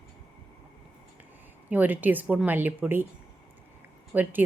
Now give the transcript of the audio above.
ഇനി 1 ടീസ്പൂൺ മല്ലിപ്പൊടി, 1.